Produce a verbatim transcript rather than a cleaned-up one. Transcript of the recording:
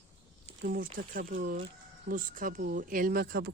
Yumurta kabuğu, muz kabuğu, elma kabuğu.